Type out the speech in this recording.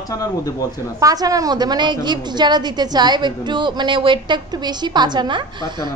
5 আনার মধ্যে বলছেন। 5 আনার মধ্যে, মানে গিফট যারা দিতে চায় একটু মানে ওয়েটটা একটু বেশি, 5 আনা।